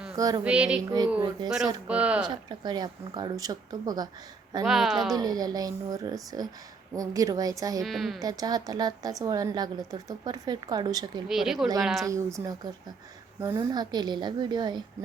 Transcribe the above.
Curve line, वेगवेगळे circle कशा प्रकारे आपण काढू शकतो बघा. अन्वयला दिलेल्या लाईनवरच गिरवायचं आहे, पण त्याच्या हाताला आत्ताच वळण लागलं तर तो परफेक्ट काढू शकेल परत लाईनचा यूज न करता, म्हणून हा केलेला व्हिडिओ आहे.